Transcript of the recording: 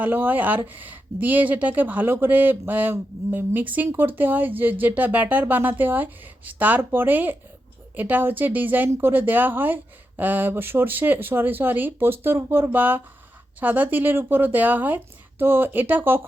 ভালো হয়। আর দিয়ে সেটাকে ভালো করে মিক্সিং করতে হয়, যেটা ব্যাটার বানাতে হয়। তারপরে এটা হচ্ছে ডিজাইন করে দেওয়া হয়। সর্ষে, সরি, পোস্তর উপর বা সাদা তিলের উপরও দেওয়া হয়। তো এটা কখন।